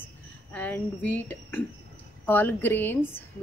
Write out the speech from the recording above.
and wheat, all grains.